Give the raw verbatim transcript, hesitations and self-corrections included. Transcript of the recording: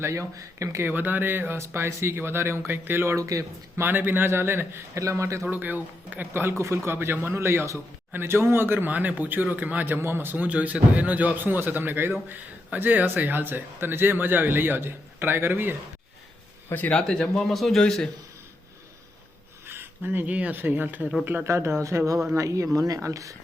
લઈ આવું, કેમ કે વધારે સ્પાઇસી કે વધારે હું કંઈક તેલવાળું કે માને બી ના ચાલે ને, એટલા માટે થોડુંક એવું કંઈક તો હલકું ફુલકું આપણે જમવાનું લઈ આવશું. અને જો હું અગર માને પૂછ્યું રહ્યો કે માં, જમવામાં શું જોઈશે, તો એનો જવાબ શું હશે તમને કહી દઉં? જે હશે એ હાલશે, તને જે મજા આવી લઈ આવજે, ટ્રાય કરવી હે. પછી રાતે જમવામાં શું જોઈશે? મને જે હશે એ હાલશે. રોટલા ટાઢા હશે હવાના, એ મને હાલશે.